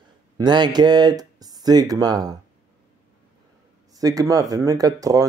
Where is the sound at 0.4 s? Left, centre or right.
Centre.